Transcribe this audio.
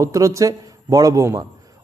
উত্তর হচ্ছে বড় বৌমা।